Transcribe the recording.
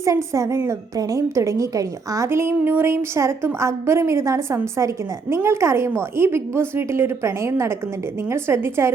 Season 7-ലും പ്രണയം തുടങ്ങിക്കഴിഞ്ഞു. ആദിലയും നൂറയും ശരത്തും അക്ബറും ഇരുന്നാണ് സംസാരിക്കുന്നത്. നിങ്ങൾക്കറിയുമോ, ഈ ബിഗ് ബോസ് വീട്ടിലൊരു പ്രണയം നടക്കുന്നുണ്ട്. നിങ്ങൾ ശ്രദ്ധിച്ചായിരുന്നു?